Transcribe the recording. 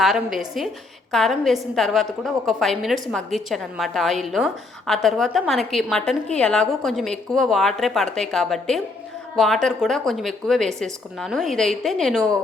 కారం వేసిన తర్వాత కూడా ఒక 5 మినిట్స్ మగ్గించాను అనమాట ఆయిల్లో. ఆ తర్వాత మనకి మటన్కి ఎలాగో కొంచెం ఎక్కువ వాటరే పడతాయి కాబట్టి వాటర్ కూడా కొంచెం ఎక్కువే వేసేసుకున్నాను. ఇదైతే నేను